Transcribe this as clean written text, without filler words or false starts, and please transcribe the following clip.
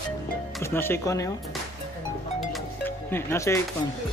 Tapos nasa ikon niyo. Ni, nasa ikon.